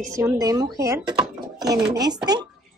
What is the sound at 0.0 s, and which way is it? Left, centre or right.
Speech, centre.